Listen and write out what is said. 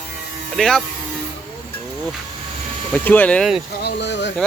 สวัสดีครับ โอ้ มาช่วยเลยนะนี่ เช้าเลยเว้ย ใช่ไหม